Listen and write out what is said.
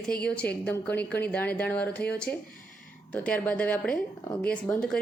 થઈ ગયો છે, એકદમ કણી કણી દાણે દાણવાળો થયો છે. તો ત્યારબાદ હવે આપણે ગેસ બંધ કરી.